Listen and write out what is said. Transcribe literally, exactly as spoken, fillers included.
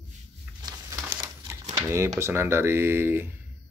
Ini pesanan dari.